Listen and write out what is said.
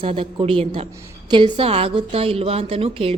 ಪ್ರಸಾದ ಕೊಡಿ ಅಂತ. ಕೆಲಸ ಆಗುತ್ತಾ ಇಲ್ವಾ ಅಂತಲೂ ಕೇಳಿ.